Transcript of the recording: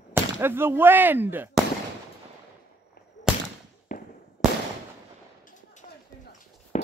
That's the wind!